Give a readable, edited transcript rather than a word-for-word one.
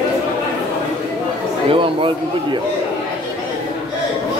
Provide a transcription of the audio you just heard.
Meu amor não podia.